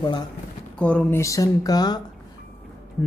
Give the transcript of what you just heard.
बड़ा कोरोनेशन का।